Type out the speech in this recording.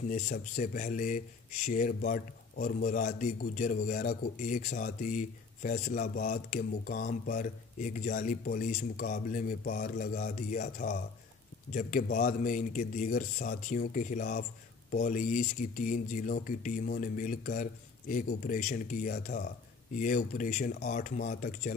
ने सबसे पहले शेर बट और मुरादी गुज्जर वगैरह को एक साथ ही फैसलाबाद के मुकाम पर एक जाली पुलिस मुकाबले में पार लगा दिया था, जबकि बाद में इनके दीगर साथियों के ख़िलाफ़ पुलिस की 3 ज़िलों की टीमों ने मिलकर एक ऑपरेशन किया था। ये ऑपरेशन 8 माह तक चला।